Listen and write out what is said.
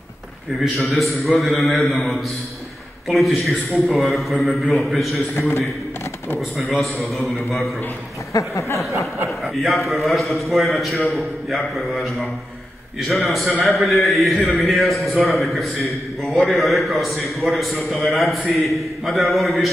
Prije više od 10 godina na jednom od političkih skupova na kojima je bilo 5-6 ljudi, toliko smo i glasova dobili u Bakru. I jako je važno tko je na čelu, jako je važno. I želim vam sve najbolje i jedino mi nije jasno, Zorane, kad si govorio, rekao si, govorio si o toleranciji, mada ja volim više.